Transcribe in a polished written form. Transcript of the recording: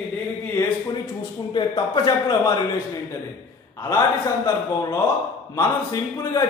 దీనికి వేసుకుని చూసుకుంటే తప్ప చెప్పలేము ఆ రిలేషన్ ఏంటని. అలాంటి సందర్భంలో మనం సింపుల్గా